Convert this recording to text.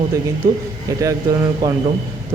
মতো, কিন্তু এটা এক ধরনের কন্ডম। তো।